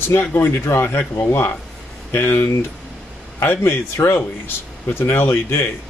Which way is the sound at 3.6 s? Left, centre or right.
Left.